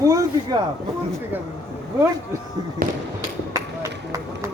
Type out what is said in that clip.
Full pickup. Full pickup. Good.